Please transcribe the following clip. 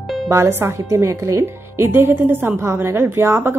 ബാലസാഹിത്യ മേഖലയിൽ ഇദ്ദേഹത്തിന്റെ സംഭാവനകൾ വ്യാപകമാണ്.